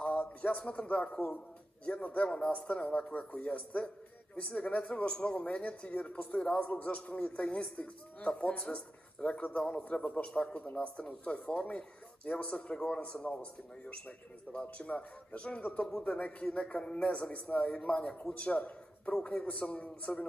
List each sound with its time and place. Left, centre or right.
0.0 s music: left
1.9 s a man's voice: left